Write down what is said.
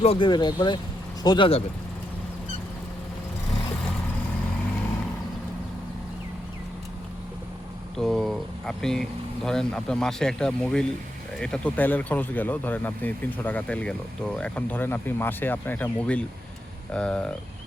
Block দেবেন, একবারে সোজা যাবেন। তো আপনি ধরেন আপনার মাসে একটা মোবিল, এটা তো তেলের খরচ গেল, ধরেন আপনি 300 টাকা তেল গেল। তো এখন ধরেন আপনি মাসে আপনার একটা মোবিল